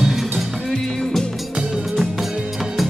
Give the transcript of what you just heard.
그리워.